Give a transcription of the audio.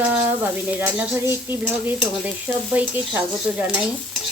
বাবিনের রান্নাঘরে একটি ব্লগে তোমাদের সবাইকে স্বাগত জানাই।